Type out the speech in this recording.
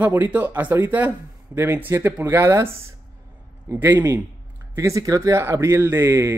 Favorito hasta ahorita de 27 pulgadas gaming. Fíjense que el otro día abrí el de